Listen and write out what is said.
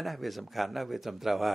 ណាវាសំខាន់ណាវាត្រឹមត្រូវហើយ។